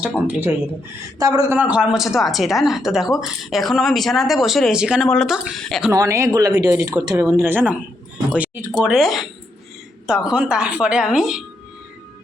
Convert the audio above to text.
Complete হয়ে যাবে। তারপরে তো তোমার ঘর মোছা তো আছে, তাই না? তো দেখো এখন আমি বিছানাতে বসে রয়েছি কেন বলো তো? এখন অনেকগুলো ভিডিও এডিট করতে হবে বন্ধুরা, জানো? ওই এডিট করে তখন তারপরে আমি।